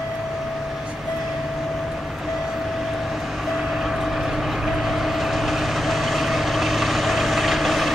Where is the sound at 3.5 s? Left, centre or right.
Centre.